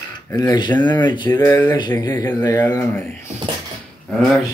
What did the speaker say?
Electionna ma jiro, electionkii ka dagaalamaya.